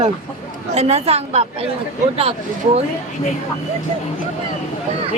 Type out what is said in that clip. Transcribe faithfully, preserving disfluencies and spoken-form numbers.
त्यांना सांग बापाला नको टाकू, बोल.